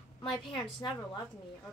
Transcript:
My parents never loved me or